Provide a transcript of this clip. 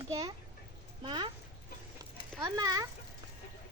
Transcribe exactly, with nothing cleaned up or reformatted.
কে মা, ও মা।